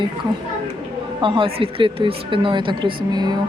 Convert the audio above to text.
Ага, з відкритою спиною, так розумію.